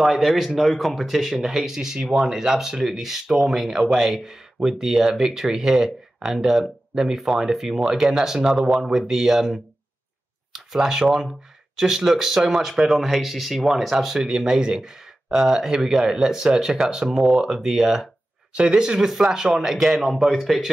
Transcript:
Like, there is no competition. The HTC One is absolutely storming away with the victory here. And let me find a few more. Again, that's another one with the flash on. Just looks so much better on the HTC One. It's absolutely amazing. Here we go. Let's check out some more of the... So this is with flash on again on both pictures.